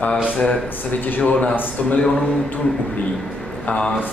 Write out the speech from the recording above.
Se vytěžilo na 100 milionů tun uhlí a